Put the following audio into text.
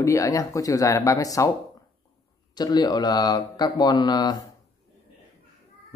Địa nhá, có chiều dài là 3m6, chất liệu là carbon.